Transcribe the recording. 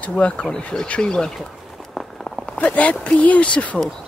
To work on if you're a tree worker. But they're beautiful.